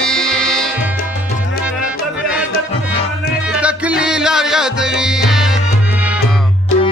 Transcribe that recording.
د کلي لار یادوي.